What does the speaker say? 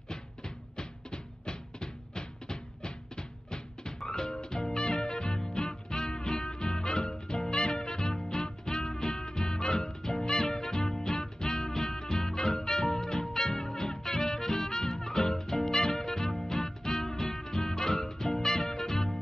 (no speech)